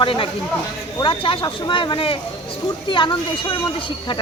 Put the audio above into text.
করে না, কিন্তু ওরা চায় সবসময় মানে স্ফূর্তি, আনন্দ, এসবের মধ্যে শিক্ষাটা।